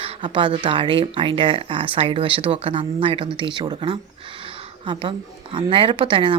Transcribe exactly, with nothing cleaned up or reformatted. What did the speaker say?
അപ്പോൾ അത് താഴെയും അതിന്റെ സൈഡ് വശത്തും ഒക്കെ നന്നായിട്ടൊന്ന് തേച്ച് കൊടുക്കണം. അപ്പം അന്നേരപ്പം തന്നെ.